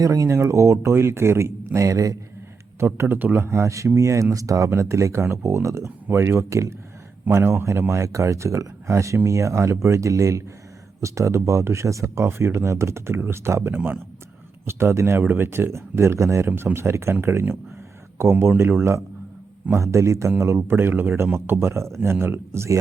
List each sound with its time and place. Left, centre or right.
0.0 s speech: right
2.8 s speech: right
13.7 s speech: centre
14.7 s speech: right
16.5 s speech: right